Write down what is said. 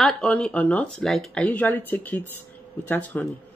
Add honey or not, like I usually take it without honey.